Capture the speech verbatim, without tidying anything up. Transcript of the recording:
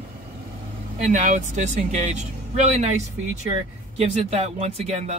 And now it's disengaged. Really nice feature. Gives it that, once again, that